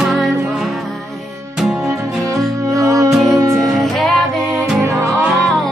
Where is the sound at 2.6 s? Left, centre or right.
Right.